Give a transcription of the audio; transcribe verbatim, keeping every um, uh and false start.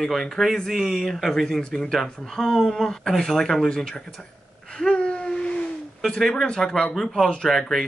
Going crazy, everything's being done from home, and I feel like I'm losing track of time. So today we're gonna talk about RuPaul's Drag Race.